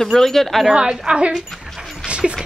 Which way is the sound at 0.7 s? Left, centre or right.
Right.